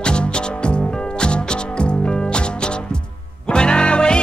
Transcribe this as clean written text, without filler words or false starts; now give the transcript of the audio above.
When I wake.